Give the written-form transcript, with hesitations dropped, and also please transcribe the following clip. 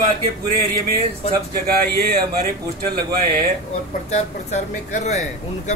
के पूरे एरिया में सब जगह ये हमारे पोस्टर लगवाए हैं और प्रचार प्रसार में कर रहे हैं। उनका।